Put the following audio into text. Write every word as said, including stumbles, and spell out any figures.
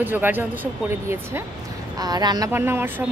জোগাড় যন্ত্র সব করে দিয়েছে। আর রান্না বান্না আমার সব।